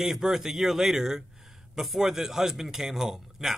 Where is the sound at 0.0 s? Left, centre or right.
Centre.